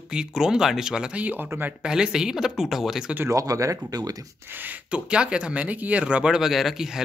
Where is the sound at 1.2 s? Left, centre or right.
Right.